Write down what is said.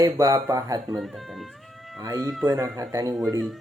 बाप आहात म्हणतात आणि आई पण आहात आणि वडील.